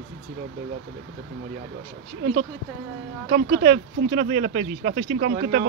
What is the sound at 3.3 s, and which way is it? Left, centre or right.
Speech, right.